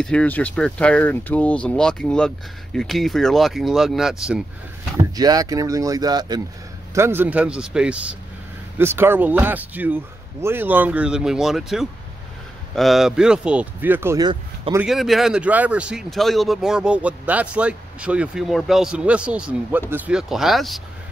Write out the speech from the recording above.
Here's your spare tire and tools and locking lug, your key for your locking lug nuts and your jack and everything like that, and tons and tons of space. This car will last you way longer than we want it to. Beautiful vehicle here. I'm going to get in behind the driver's seat and tell you a little bit more about what that's like, show you a few more bells and whistles and what this vehicle has.